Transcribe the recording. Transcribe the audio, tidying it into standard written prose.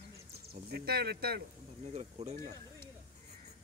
8 8. പറഞ്ഞത് റെക്കോർഡ്.